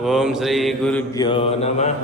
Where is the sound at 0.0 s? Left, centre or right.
Centre.